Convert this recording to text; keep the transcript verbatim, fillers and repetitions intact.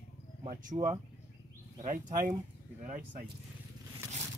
Mature the right time with the right size.